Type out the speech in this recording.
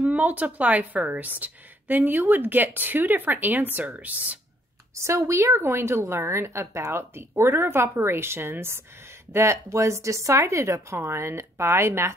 multiply first, then you would get two different answers. So we are going to learn about the order of operations that was decided upon by